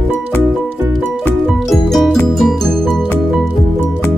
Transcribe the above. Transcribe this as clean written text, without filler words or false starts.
(no speech)